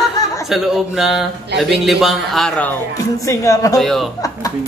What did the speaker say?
Sa loob na 15 araw. 15 araw. Toyo.